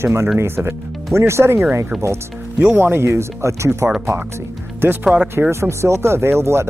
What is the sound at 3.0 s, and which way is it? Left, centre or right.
Speech, right.